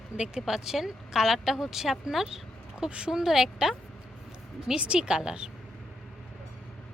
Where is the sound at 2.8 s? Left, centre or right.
Right.